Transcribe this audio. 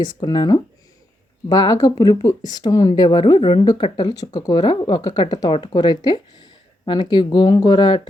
తీసుకున్నాను. బాగా పులుపు ఇష్టం ఉండేవారు 2 కట్టలు చుక్కకూర, 1 కట్ట తోటకూర అయితే మనకి గోంగూర.